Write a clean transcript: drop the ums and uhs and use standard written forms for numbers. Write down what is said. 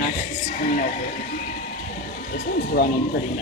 Knock the screen over. This one's running pretty nice.